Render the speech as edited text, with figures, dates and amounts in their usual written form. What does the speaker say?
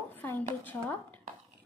Finely chopped.